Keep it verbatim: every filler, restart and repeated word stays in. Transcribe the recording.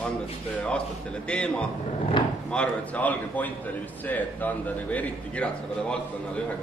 Andnud aastatele teema. Ma arvan, et see algne point oli vist see, et anda nagu eriti kiratsevale valdkonnale ühe.